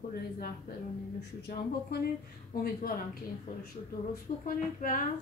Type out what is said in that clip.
پلوی زعفرانی نوش جان بکنید. امیدوارم که این خورش رو درست بکنید و.